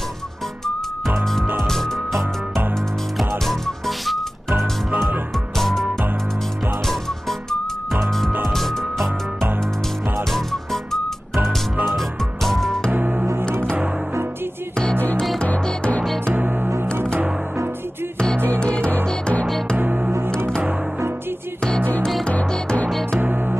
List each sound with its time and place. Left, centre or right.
1.6 s music: centre
3.4 s music: centre
4.5 s music: right
5.6 s music: centre
8.3 s music: right
8.5 s music: centre
10.3 s music: centre
12.9 s music: right
16.3 s music: right
18.6 s music: centre
19.8 s music: right
23.2 s music: right